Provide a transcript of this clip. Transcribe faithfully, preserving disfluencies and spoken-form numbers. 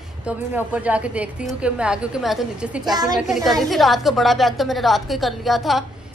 तो अभी मैं ऊपर जाके देखती हूँ कि मैं, क्योंकि मैं तो नीचे से पैकिंग वैकिंग कर रही थी रात को, बड़ा बैग तो मैंने रात को ही कर लिया था।